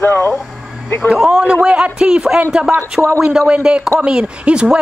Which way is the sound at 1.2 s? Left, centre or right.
Centre.